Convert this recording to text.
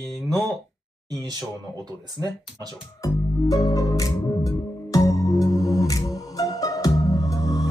の印象の音ですね。ましょう。